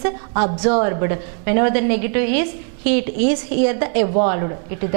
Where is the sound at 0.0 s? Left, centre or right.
Centre.